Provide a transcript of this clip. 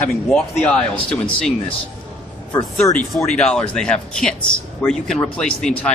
Having walked the aisles too and seeing this, for $30, $40, they have kits where you can replace the entire